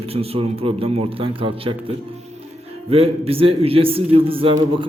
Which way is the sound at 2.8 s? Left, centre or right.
Right.